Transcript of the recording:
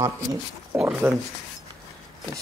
Ini orden.